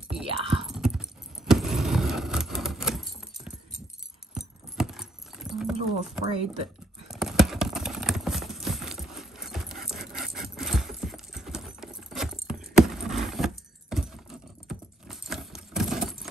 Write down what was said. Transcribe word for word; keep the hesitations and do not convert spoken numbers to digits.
Yeah. I'm a little afraid that.